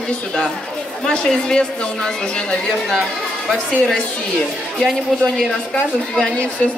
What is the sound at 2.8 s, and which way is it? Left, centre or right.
Speech, centre.